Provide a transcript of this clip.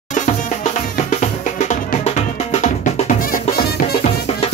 (no speech)